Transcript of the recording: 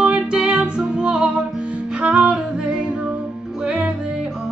Dance of war. How do they know where they are?